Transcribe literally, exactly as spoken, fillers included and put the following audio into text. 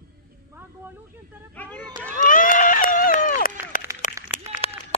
वाह, गोलू खेलता रे।